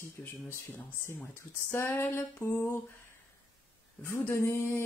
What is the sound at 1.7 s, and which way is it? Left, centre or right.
Female singing, left.